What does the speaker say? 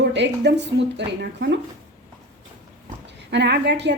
લોટ એકદમ સ્મૂથ કરી નાખવાનો. અને આ ગાંઠિયા.